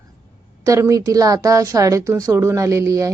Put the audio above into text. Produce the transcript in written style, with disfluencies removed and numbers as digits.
तर मी तिला आता शाळेतून सोडून आलेली आहे.